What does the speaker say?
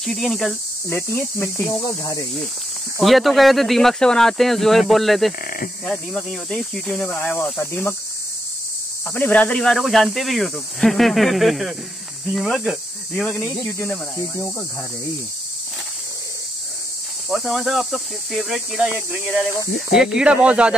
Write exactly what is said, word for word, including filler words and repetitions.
चींटियां निकल लेती हैं मिट्टी का घर है ये। ये तो कह रहे थे दीमक से बनाते हैं, जो है बोल रहे थे। यार दीमक नहीं होते, चींटियों ने बनाया हुआ होता है। दीमक अपने बिरादरी वालों को जानते भी नहीं हो तुम। दीमक दीमक नहीं, चींटियों ने बनाया। चींटियों का घर है ये। और सामान साहब आपका फेवरेट कीड़ा ये ग्रीन कीड़ा देखो, ये कीड़ा बहुत ज्यादा।